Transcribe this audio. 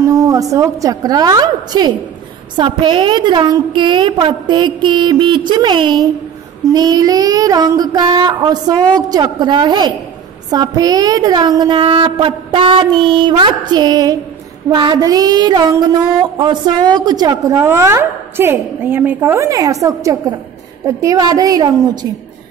અશોક ચક્ર છે. સફેદ રંગ કે પત્તે કે બીચ में નીલે રંગ કા અશોક ચક્ર હે. સફેદ રંગના પત્તાની વચ્ચે વાદળી રંગનું અશોક ચક્ર છે. અહીંયા મેં કહ્યું ને અશોક ચક્ર, તો તે વાદળી રંગનું છે.